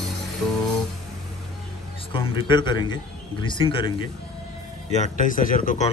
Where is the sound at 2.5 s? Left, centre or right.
Centre.